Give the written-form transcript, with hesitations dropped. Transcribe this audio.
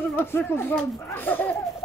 Circles round.